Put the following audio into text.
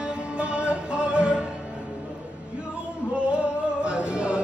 My heart, I love you more. I love.